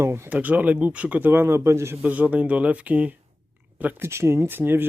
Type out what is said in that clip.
No, także olej był przygotowany, obędzie się bez żadnej dolewki. Praktycznie nic nie wziął.